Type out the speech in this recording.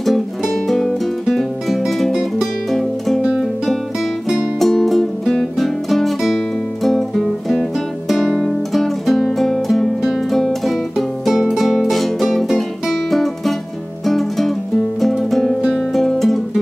(no speech)